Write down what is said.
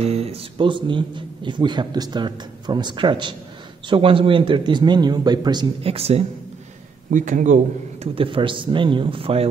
Supposedly, if we have to start from scratch. So once we enter this menu by pressing X, we can go to the first menu, File.